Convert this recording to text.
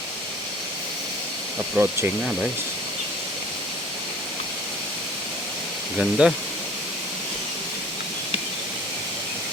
Approaching na, guys. Ganda.